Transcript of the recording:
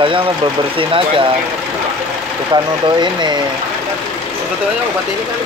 Yang bebersihin aja, bukan untuk ini. Sebetulnya obat ini kan.